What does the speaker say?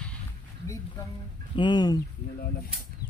Blade kang.